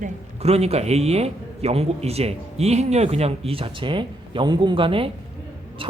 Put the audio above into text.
네. 그러니까 A의 0 이제 이 행렬 그냥 이 자체에 0공간에.